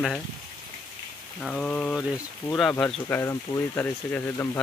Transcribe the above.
है और ये पूरा भर चुका है एकदम पूरी तरह से, कैसे एकदम भर।